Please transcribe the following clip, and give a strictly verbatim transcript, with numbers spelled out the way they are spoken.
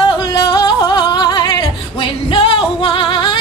Lord, when no one.